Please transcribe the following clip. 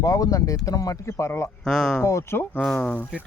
బాగుందండి, ఇత్తనం మట్టికి పరల పెట్టుకోవచ్చు.